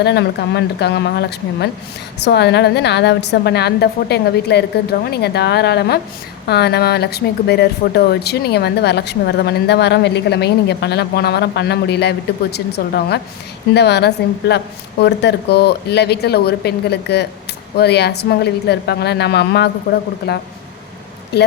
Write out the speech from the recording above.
நம்மளுக்கு அம்மன் இருக்காங்க, மகாலட்சுமி அம்மன். ஸோ அதனால் வந்து நான் அதை வச்சு தான் பண்ணேன். அந்த ஃபோட்டோ எங்கள் வீட்டில் இருக்குன்றவங்க நீங்கள் தாராளமாக நம்ம லக்ஷ்மி குபேரர் ஃபோட்டோ வச்சு நீங்கள் வந்து வரலட்சுமி விரதம் பண்ண. இந்த வாரம் வெள்ளிக்கிழமையும் நீங்கள் பண்ணலாம். போன வாரம் பண்ண முடியல, விட்டு போச்சுன்னு சொல்கிறவங்க இந்த வாரம் சிம்பிளாக ஒருத்தருக்கோ இல்லை வீட்டில் உள்ள ஒரு பெண்களுக்கு, ஒரு சுமங்கலி வீட்டில் இருப்பாங்களா, நம்ம அம்மாவுக்கு கூட கொடுக்கலாம். இல்லை.